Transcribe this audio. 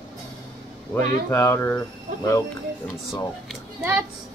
Whey powder, milk, and salt. That's.